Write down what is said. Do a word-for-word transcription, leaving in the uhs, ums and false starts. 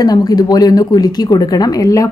നമുക്കിതുപോലെ ഒന്ന് കുലുക്കി കൊടുക്കണം. എല്ലാ